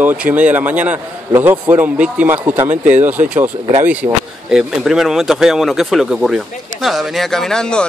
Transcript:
8:30 de la mañana, los dos fueron víctimas justamente de dos hechos gravísimos. En primer momento, Fabián, bueno, ¿qué fue lo que ocurrió? Nada, venía caminando.